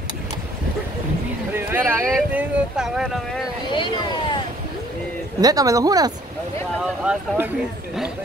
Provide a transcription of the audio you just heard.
Primera vez, digo, está bueno, ¿Neta, me lo juras? Hasta hoy.